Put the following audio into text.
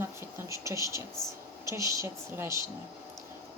Kwitnąć czyściec, czyściec leśny.